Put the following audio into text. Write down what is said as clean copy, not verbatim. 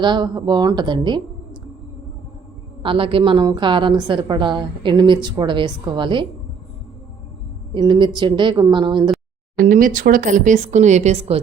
బాగుంటుందండి. అలాగే మనం కారానికి సరిపడా ఎండుమిర్చి కూడా వేసుకోవాలి. ఎండుమిర్చి అంటే మనం ఇందులో ఎండుమిర్చి కూడా కలిపేసుకుని వేపేసుకోవచ్చు.